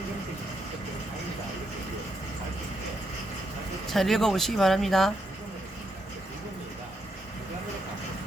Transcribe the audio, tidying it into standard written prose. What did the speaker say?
잘 읽어보시기 바랍니다.